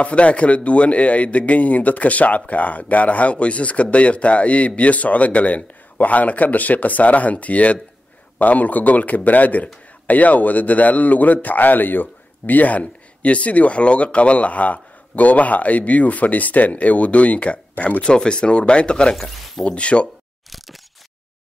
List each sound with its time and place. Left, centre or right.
0.0 s a man's voice: left
18.0 s speech: left
19.1 s speech: centre
19.6 s speech: left
20.4 s a sound: centre